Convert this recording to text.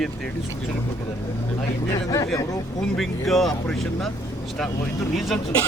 ಅಂತ ಹೇಳಿ ಸೂಚನೆ ಕೊಟ್ಟಿದ್ದಾರೆ. ಆ ಹಿನ್ನೆಲೆಯಲ್ಲಿ ಅವರು ಕೂಂಬಿಂಗ್ ಆಪರೇಷನ್ನ ಇದು ರೀಸನ್ಸ್.